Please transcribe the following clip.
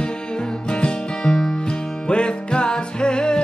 With God's hands.